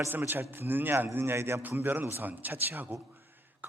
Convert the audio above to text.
말씀을 잘 듣느냐 안 듣느냐에 대한 분별은 우선 차치하고 그